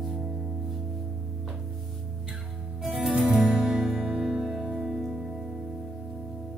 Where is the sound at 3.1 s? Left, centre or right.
Right; by 5.3 s centre.